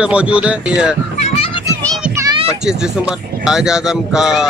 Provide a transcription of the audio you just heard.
मौजूद है। ये 25 दिसंबर कायद आज़म का।